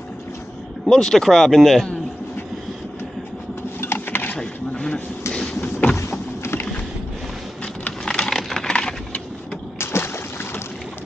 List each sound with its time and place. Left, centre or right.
0.8 s speech: centre
3.8 s sewing machine: left
4.4 s a sound: centre
5.3 s vehicle: centre
5.9 s vehicle: left
7.6 s a sound: centre
9.8 s splash: left